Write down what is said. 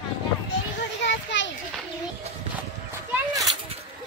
तेरी घोड़ी घास खाई. चल ना.